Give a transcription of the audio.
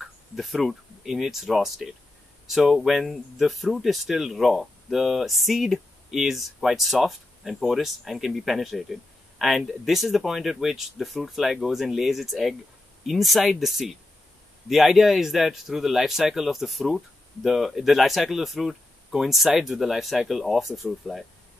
The fruit in its raw state. So when the fruit is still raw, the seed is quite soft and porous and can be penetrated. And this is the point at which the fruit fly goes and lays its egg inside the seed. The idea is that through the life cycle of the fruit, the life cycle of the fruit coincides with the life cycle of the fruit fly.